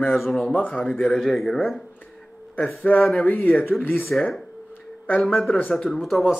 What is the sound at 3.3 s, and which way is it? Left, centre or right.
Speech, left.